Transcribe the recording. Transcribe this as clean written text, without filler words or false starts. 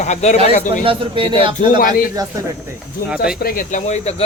हा गर बघा तुम्ही. 40-50 रुपये आपल्याला इथं झूम आणि मार्केट जास्त भेटते. झूमचा स्प्रे घेतल्यामुळे इथं.